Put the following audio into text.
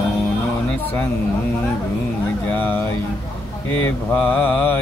न संग जाई। हे भाई।